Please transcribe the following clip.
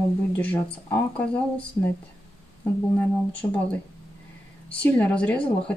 Будет держаться. А оказалось, нет. Надо было, наверное, лучше базой. Сильно разрезала.